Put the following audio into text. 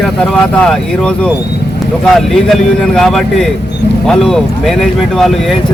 తర్వాత ఈరోజు ఒక లీగల్ యూనియన్ కాబట్టి వాళ్ళు మేనేజ్మెంట్ వాళ్ళు ఏఎల్సీ.